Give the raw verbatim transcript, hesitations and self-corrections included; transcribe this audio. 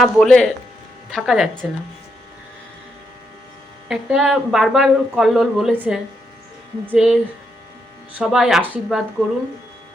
বলে থাকা যাচ্ছে না। একটা বারবার কল্লোল বলেছে যে সবাই আশীর্বাদ করুন।